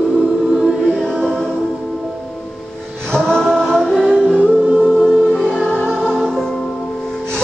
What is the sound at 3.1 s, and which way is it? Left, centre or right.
Music, centre.